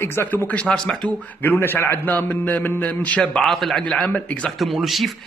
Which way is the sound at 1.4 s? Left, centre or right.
Left.